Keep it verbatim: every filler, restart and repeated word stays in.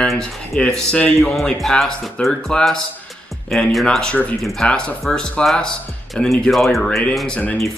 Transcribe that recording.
And if, say, you only pass the third class and you're not sure if you can pass a first class, and then you get all your ratings and then you